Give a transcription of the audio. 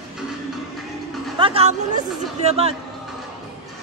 Bak abla nasıl zıplıyor bak.